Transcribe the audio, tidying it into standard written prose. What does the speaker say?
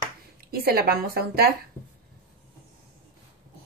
Y se la vamos a untar.